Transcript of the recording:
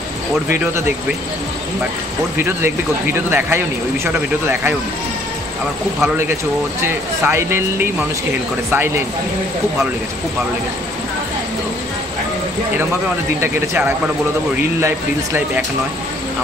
ওর ভিডিওতে দেখবে, বাট ওর ভিডিওতে দেখবে, ওর ভিডিওতে দেখাইও নি, ওই বিষয়টা ভিডিওতে দেখাইও নি। আমার খুব ভালো লেগেছে, ও হচ্ছে সাইলেন্টলি মানুষকে হেল্প করে, সাইলেন্টলি। খুব ভালো লেগেছে, খুব ভালো লেগেছে। তো এরকমভাবে আমাদের দিনটা কেটেছে। আর একবার বলে দেবো, reel life reels life এক নয়।